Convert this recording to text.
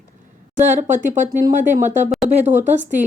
जर पती पत्नींमध्ये मतभेद होत असतील.